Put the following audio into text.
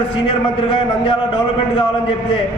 Senior మంత్రిగా Nandyal development కావాలని చెప్తే.